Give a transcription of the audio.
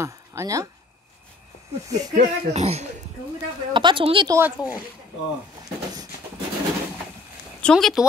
아니야? 그래가지고 그거하고 아빠 전기 도와줘. 어. 전기 도와.